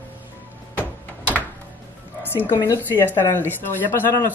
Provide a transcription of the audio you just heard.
5 minutos y ya estarán listos. Ya pasaron los